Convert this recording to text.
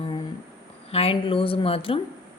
Hand loose మాత్రం.